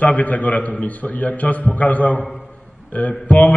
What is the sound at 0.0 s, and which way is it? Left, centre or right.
A man's voice, left.